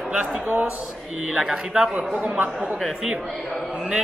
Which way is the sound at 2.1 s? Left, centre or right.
Right.